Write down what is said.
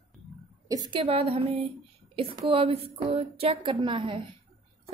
इसके बाद हमें इसको चेक करना है।